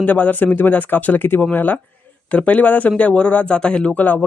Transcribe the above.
कोणत्या बाजार समितीमध्ये आज कापसाला किती भाव मिळाला? तर पहिली बाजार समिती आहे वरोरा, जात आहे लोकल आवक.